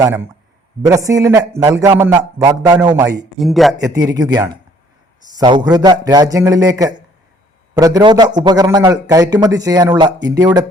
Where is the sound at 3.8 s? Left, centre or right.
Centre.